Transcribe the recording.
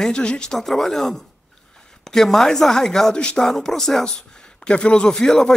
A gente está trabalhando. Porque mais arraigado está no processo. Porque a filosofia ela vai